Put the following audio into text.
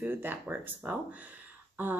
Food, that works well.